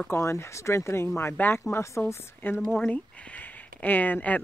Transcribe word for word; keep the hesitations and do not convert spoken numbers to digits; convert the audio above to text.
Work on strengthening my back muscles in the morning, and at